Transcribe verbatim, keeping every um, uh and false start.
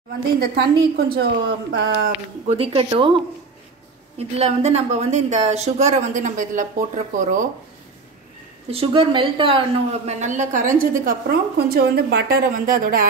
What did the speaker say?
வந்து இந்த தண்ணி கொஞ்சம் கொதிக்கட்டும். இதில் வந்து நம்ம வந்து இந்த சுகரை வந்து நம்ம இதில் போட்டுற போகிறோம். சுகர் மெல்ட் ஆகணும், நல்லா கரைஞ்சதுக்கப்புறம் கொஞ்சம் வந்து பட்டரை வந்து அதோட.